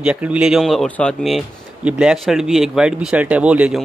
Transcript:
Jacket भी ले जाऊँगा और साथ में ये ब्लैक शर्ट भी, एक वाइट भी शर्ट है, वो ले जाऊँगा।